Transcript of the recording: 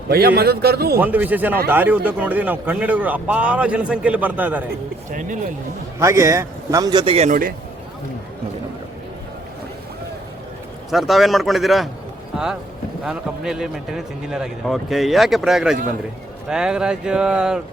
भैया, मदद कर दूं? ಒಂದು ವಿಶೇಷ, ನಾವು ದಾರಿ ಉದ್ದಕ್ಕೂ ನೋಡಿದ್ವಿ, ನಾವು ಕನ್ನಡಿಗರು ಅಪಾರ ಜನಸಂಖ್ಯೆಯಲ್ಲಿ ಬರ್ತಾ ಇದ್ದಾರೆ. ಹಾಗೆ ನಮ್ಮ ಜೊತೆಗೆ ನೋಡಿ ನೋಡಿ ನೋಡಿ. ಸರ್, ತಾವೇನ್ ಮಾಡ್ಕೊಂಡಿದ್ದೀರಾ? ನಾನು ಕಂಪ್ನಿಯಲ್ಲಿ ಮೇಂಟೆನೆನ್ಸ್ ಇಂಜಿನಿಯರ್ ಆಗಿದ್ದೇನೆ. ಓಕೆ, ಯಾಕೆ ಪ್ರಯಾಗ್ರಾಜ್ ಬಂದ್ರಿ? ಪ್ರಯಾಗ್ರಾಜ್.